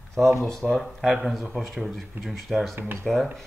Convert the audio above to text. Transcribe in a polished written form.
Salam dostlar, hər birinizi xoş gördük bugünkü dərsimizdə.